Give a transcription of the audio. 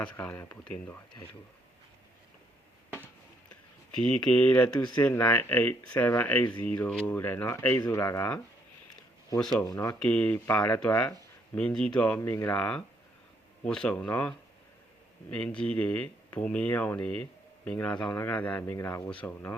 စကားနဲ့ပိုတင်းတော့ကြိုက်လို့ VK တဲ့2698 780တဲ့နော်။8ဆိုတာကဝတ်စုံနော်။ K ပါတဲ့အတွက်မင်းကြီးတော်မင်္ဂလာဝတ်စုံနော်။မင်းကြီးတွေဘိုမင်းအောင်တွေမင်္ဂလာဆောင်တဲ့ခါကျရင်မင်္ဂလာဝတ်စုံနော်။